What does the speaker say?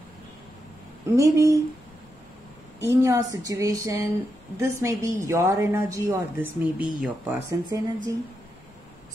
Maybe in your situation, this may be your energy or this may be your person's energy.